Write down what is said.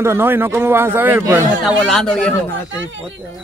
No, y no, ¿cómo vas a saber, pues? Está volando, viejo.